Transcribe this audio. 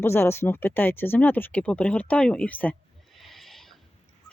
Бо зараз воно впитається земля, трошки попригортаю і все.